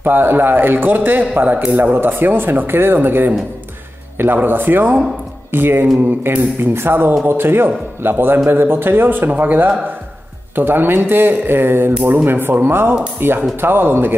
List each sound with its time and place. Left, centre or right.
0.0 s speech: right
4.4 s speech: right